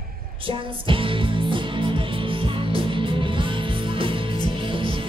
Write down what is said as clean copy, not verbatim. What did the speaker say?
Just.